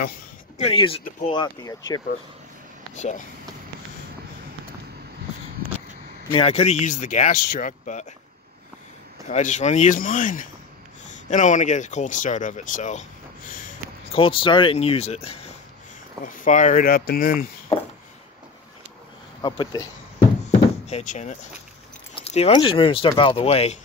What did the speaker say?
I'm gonna use it to pull out the chipper. So, I mean, I could have used the gas truck, but I just want to use mine. And I want to get a cold start of it, so cold start it and use it. I'll fire it up and then I'll put the hitch in it. See, if I'm just moving stuff out of the way,